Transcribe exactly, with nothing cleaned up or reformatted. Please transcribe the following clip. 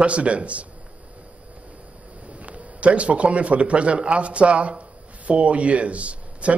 President. Thanks for coming for the president after four years.